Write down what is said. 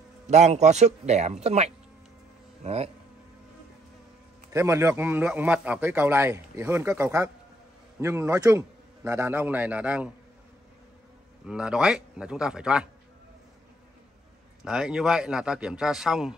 Đang có sức đẻ rất mạnh. Đấy. Thế mà lượng mật ở cái cầu này thì hơn các cầu khác. Nhưng nói chung là đàn ong này là đang là đói, là chúng ta phải cho ăn. Đấy, như vậy là ta kiểm tra xong.